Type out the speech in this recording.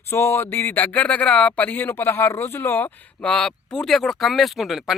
So ఇది దగ్గర దగ్గర 15-16 రోజుల్లో పూర్తిగా కూడా కమ్మేసుకుంటుంది.